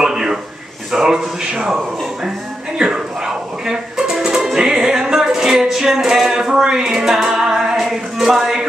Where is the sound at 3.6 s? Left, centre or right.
Centre.